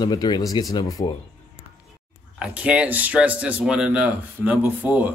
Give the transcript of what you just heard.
Number 3. Let's get to number 4. I can't stress this one enough. Number 4.